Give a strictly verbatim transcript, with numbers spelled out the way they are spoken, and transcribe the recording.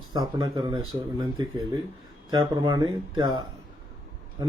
स्थापना करण्यास विनंती केली. त्याप्रमाणे त्या.